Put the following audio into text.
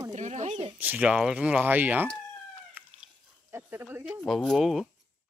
සිරාවටම රහයි ආ. ඇත්තටමද කියන්නේ? ඔව් ඔව්.